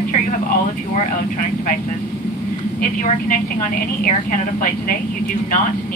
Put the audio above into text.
Ensure you have all of your electronic devices. If you are connecting on any Air Canada flight today, you do not